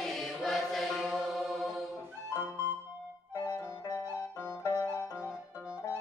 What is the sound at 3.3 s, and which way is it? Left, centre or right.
Music, left.